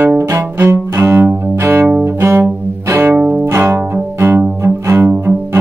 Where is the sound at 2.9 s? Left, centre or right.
Right.